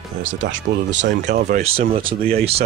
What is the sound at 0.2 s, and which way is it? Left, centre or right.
Speech, right.